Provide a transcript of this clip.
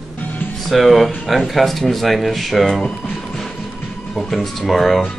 So I'm costume designing a show. Opens tomorrow.